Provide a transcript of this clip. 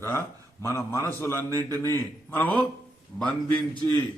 మన మనసులన్నింటినీ మనము బంధించి.